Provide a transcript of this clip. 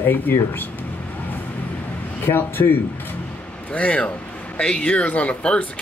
8 years. Count 2. Damn. 8 years on the first.